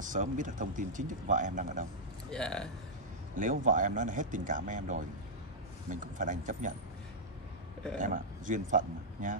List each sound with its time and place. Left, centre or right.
0.0 s speech: right
2.3 s a man's voice: centre
3.3 s speech: right
8.0 s speech: right